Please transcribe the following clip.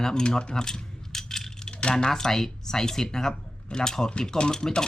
แล้วมีน็อตนะครับ เวลาน้าใส่เสร็จนะครับ เวลาถอดเก็บก็ไม่ต้อง